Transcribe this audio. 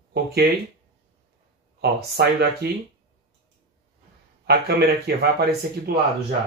Ok. Ó, saio daqui. A câmera aqui vai aparecer aqui do lado já.